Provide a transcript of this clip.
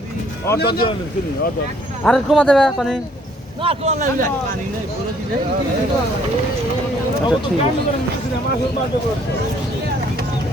আর কমা দেবে পানি। আচ্ছা ঠিক আছে।